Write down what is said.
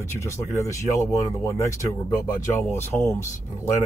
That you're just looking at, this yellow one and the one next to it, were built by John Willis Holmes, an Atlanta.